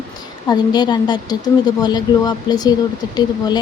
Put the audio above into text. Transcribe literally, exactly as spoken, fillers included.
അതിന്റെ രണ്ടറ്റത്തും ഇതുപോലെ glue apply ചെയ്ത് കൊടുത്തിട്ട് ഇതുപോലെ.